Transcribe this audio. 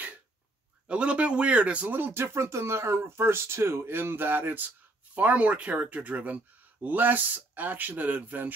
A little bit weird. It's a little different than the first two in that it's far more character-driven, less action and adventure.